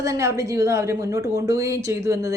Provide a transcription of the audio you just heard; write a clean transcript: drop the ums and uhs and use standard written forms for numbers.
തന്നെ അവരുടെ ജീവിതം അവർ മുന്നോട്ട് കൊണ്ടുപോവുകയും ചെയ്തു എന്നത്.